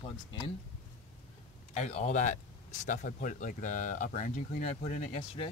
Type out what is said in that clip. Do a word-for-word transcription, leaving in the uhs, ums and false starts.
Plugs in. And all that stuff I put, like the upper engine cleaner I put in it yesterday.